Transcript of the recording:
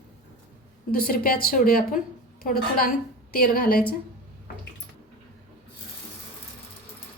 दुसरी पॅच सोडूया आपण. थोडं थोडं आणि तेल घालायचं.